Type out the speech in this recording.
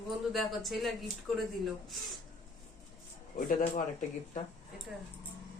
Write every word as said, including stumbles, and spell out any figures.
বন্ধু দেখো, ছেলে গিফট করে দিল। ওইটা দেখো, আরেকটা গিফটটা। এটা।